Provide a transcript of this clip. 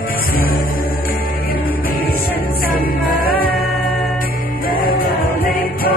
ยังมีฉันเสมอ และเราได้พบ